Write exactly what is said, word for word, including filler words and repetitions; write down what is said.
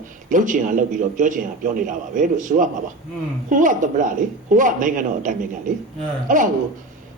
လှုပ်ချင်တာလှုပ်ပြီးတော့ပြောချင်တာပြောနေတာပါပဲလို့ဆိုရမှာပါ။ อืม ဟိုကသမ္မတလေဟိုကနိုင်ငံတော်အတိုင်ပင်ခံလေ အဲ အဲ့ဒါကို။